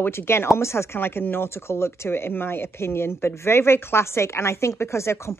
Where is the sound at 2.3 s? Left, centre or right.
Left.